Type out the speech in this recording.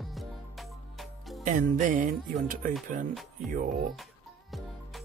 And then you want to open your